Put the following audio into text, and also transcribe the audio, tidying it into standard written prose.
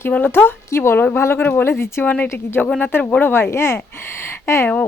কি বলো তো, কি বলো, ভালো করে বলে দিচ্ছি, মানে এটা কি জগন্নাথের বড় ভাই। হ্যাঁ হ্যাঁ।